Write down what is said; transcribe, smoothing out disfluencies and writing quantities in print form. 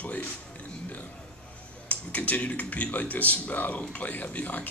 Plate. And we continue to compete like this and battle and play heavy hockey.